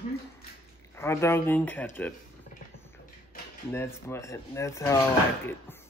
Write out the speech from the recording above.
Hot dog and ketchup. That's how I like it.